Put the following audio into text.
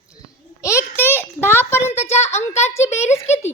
1 ते 10 पर्यंतच्या अंकांची बेरीज किती?